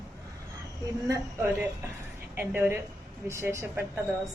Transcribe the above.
ഇന്ന് എന്റെ ഒരു വിശേഷപ്പെട്ട ദിവസം.